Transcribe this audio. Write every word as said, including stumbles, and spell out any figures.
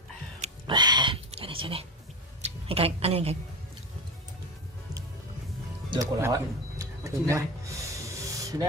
Cái này, cái này. Anh Khánh, ăn đi anh Khánh. Được của nó ấy. Thơm quá.